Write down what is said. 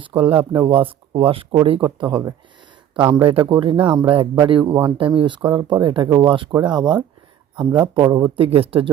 করলে আপনি wash wash করেই করতে হবে। তো আমরা এটা করি না, আমরা একবারই one time use করার পর এটাকে ওয়াশ করে আবার আমরা পরবর্তী গেস্টের জন্য।